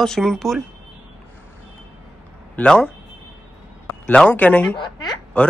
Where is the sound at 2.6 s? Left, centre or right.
Centre.